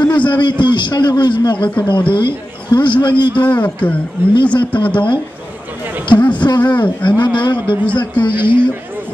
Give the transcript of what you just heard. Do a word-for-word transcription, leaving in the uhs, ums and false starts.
Vous nous avez été chaleureusement recommandé. Rejoignez donc mes intendants qui vous feront un honneur de vous accueillir.